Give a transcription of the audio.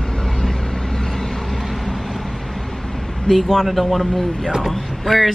The iguana don't want to move, y'all. Where is